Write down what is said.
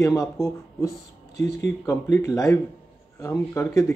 हम आपको उस चीज़ की कंप्लीट लाइव हम करके।